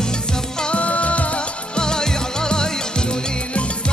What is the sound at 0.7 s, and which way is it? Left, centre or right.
Music, left.